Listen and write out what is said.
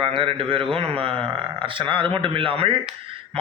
ரெண்டு பேருக்கும் நம்ம அர்ச்சனா. அது மட்டும் இல்லாமல்.